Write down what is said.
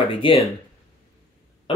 I begin, I'm